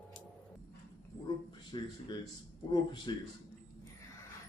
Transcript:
পুরো ফেসে গেছি গাইস, পুরো ফেসে গেছি।